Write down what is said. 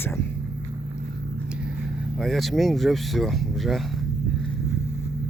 А ячмінь вже все, вже.